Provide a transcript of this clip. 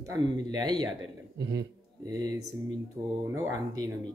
በጣም የሚለያይ አይደለም። ይሄ ሲሚንቶ ነው፣ አንዴ ነው።